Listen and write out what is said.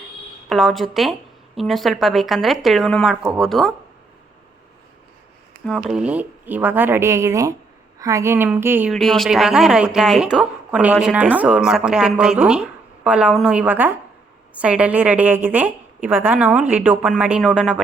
ಪಲಾವ್ ಜೊತೆ. ಇನ್ನೂ ಸ್ವಲ್ಪ ಬೇಕಂದರೆ ತೆಳುವನ್ನು ಮಾಡ್ಕೋಬೋದು. ನೋಡ್ರಿ, ಇಲ್ಲಿ ಇವಾಗ ರೆಡಿಯಾಗಿದೆ. ಹಾಗೆ ನಿಮಗೆ ಈ ವಿಡಿಯೋ ಇಷ್ಟ ಇವಾಗ ರೈತ ಆಯಿತು. ಕೊನೆಯಲ್ಲಿ ನಾನು ಸರ್ವ್ ಮಾಡ್ಕೊಂಡು ತಿನ್ಬೋದು. ಪಲಾವ್ನು ಇವಾಗ ಸೈಡಲ್ಲಿ ರೆಡಿಯಾಗಿದೆ. ಇವಾಗ ನಾವು ಲಿಡ್ ಓಪನ್ ಮಾಡಿ ನೋಡೋಣ.